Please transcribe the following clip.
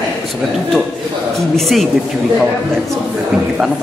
Soprattutto chi mi segue più ricorda, insomma, quindi che vanno.